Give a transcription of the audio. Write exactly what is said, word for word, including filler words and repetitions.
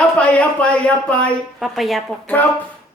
Yapay, yapay, yapay. Papaya po. Cup.